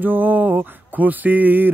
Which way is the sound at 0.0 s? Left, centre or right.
Right.